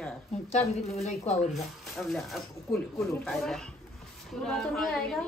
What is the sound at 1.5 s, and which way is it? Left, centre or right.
Speech, centre.